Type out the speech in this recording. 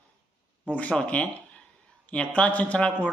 Books okay. Eka Chitra.